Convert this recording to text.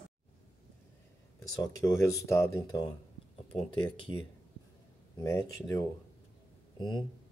Pessoal, aqui é o resultado então, ó. Apontei aqui, match deu 1.